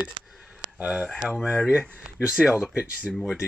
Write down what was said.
Helm area. You'll see all the pictures in more detail.